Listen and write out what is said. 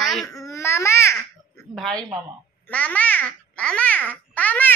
ମାମା। ଭାଇ ମାମା। ମାମା, ମାମା, ମାମା।